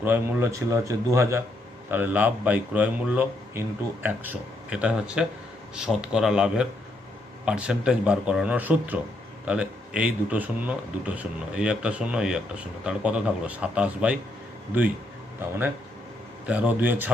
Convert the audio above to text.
ক্রয় মূল্য ছিল হচ্ছে 2000, তাহলে লাভ বাই ক্রয় মূল্য ইন্টু 100, এটা হচ্ছে শতকরা লাভের পার্সেন্টেজ বার করানোর সূত্র। তাহলে এই দুটো শূন্য, দুটো শূন্য, এই একটা শূন্য, এই একটা শূন্য, তাহলে কত থাকলো? 27/2, তার মানে 13 দুয়ে।